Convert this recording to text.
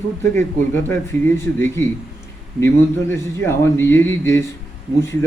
থেকে কলকাতায় ফিরে এসে দেখি নিমন্ত্রণ এসেছে আমার নিজেরই দেশ।